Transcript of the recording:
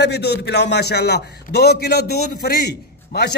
भी दूध पिलाओ माशाल्लाह, 2 किलो दूध फ्री। माशा।